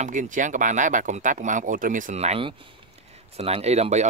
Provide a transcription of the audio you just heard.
គៀនជាងក៏បានដែរបាទកុំតែពុកម៉ែបងប្អូនត្រូវមានសំណាញ់អីដើម្បី